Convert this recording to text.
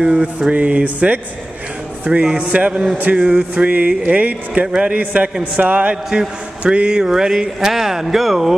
2, 3, 6, 3, 7, 2, 3, 8. Get ready, second side, 2, 3, ready, and go.